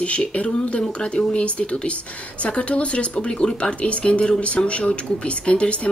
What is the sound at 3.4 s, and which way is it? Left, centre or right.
Speech, left.